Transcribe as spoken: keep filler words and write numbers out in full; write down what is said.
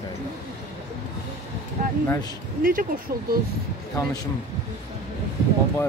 Mən Necə qoşuldunuz? Tanışım Babayev.